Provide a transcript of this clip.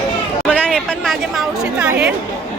बघा, हे पण माझे मावशीच आहे.